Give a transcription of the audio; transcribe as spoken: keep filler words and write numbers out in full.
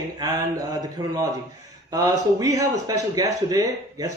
And uh, the criminology. Uh, so we have a special guest today. Guess.